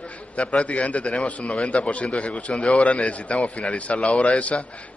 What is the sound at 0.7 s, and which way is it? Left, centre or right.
A man's voice, left.